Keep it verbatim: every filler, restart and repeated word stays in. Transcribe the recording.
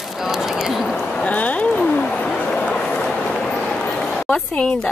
Indulging in. Ah. What's saying that?